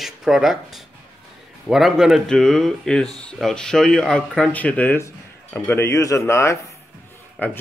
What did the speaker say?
Product. What I'm going to do is I'll show you how crunchy it is. I'm going to use a knife. I'm